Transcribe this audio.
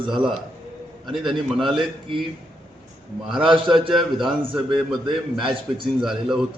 झाला आणि त्यांनी म्हणाले की महाराष्ट्राच्या विधानसभेमध्ये मॅच फिक्सिंग झालेलं होतं.